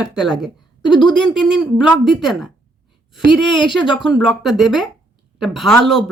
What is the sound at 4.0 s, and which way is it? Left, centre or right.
A woman's voice, centre.